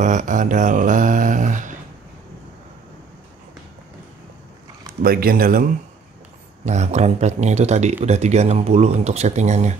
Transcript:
Adalah bagian dalam. Nah, crown padnya itu tadi udah 360 untuk settingannya.